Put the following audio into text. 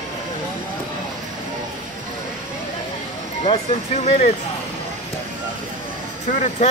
Less than 2 minutes. 2 to 10.